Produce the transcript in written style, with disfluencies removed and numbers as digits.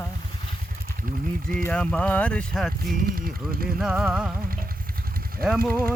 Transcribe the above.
তুমি যে আমার সাথী হলে না, এমন।